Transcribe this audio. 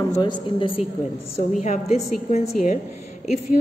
Numbers in the sequence. So we have this sequence here. If you